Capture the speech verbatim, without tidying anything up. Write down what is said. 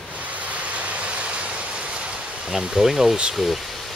And I'm going old school.